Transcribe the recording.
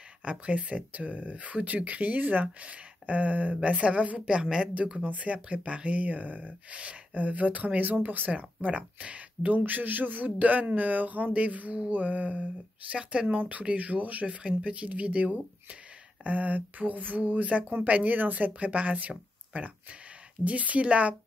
Après cette foutue crise, ça va vous permettre de commencer à préparer votre maison pour cela. Voilà. Donc je vous donne rendez-vous certainement tous les jours. Je ferai une petite vidéo pour vous accompagner dans cette préparation. Voilà. D'ici là,